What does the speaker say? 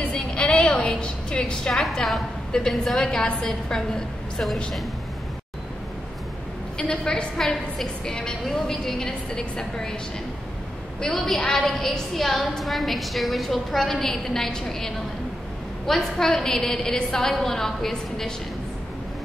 Using NaOH to extract out the benzoic acid from the solution. In the first part of this experiment, we will be doing an acidic separation. We will be adding HCl into our mixture, which will protonate the nitroaniline. Once protonated, it is soluble in aqueous conditions.